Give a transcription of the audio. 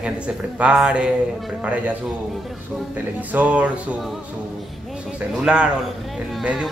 Gente se prepare, prepare ya su televisor, su celular o el medio.